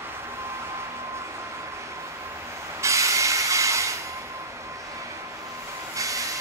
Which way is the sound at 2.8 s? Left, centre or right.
Right.